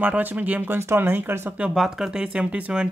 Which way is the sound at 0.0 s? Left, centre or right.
Right.